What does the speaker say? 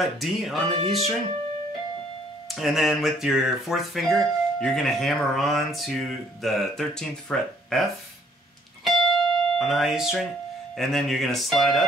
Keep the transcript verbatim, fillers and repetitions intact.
D on the E string. And then with your fourth finger, you're gonna hammer on to the thirteenth fret F on the high E string, and then you're gonna slide up.